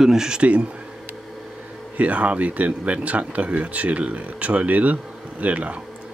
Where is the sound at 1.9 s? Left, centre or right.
Right.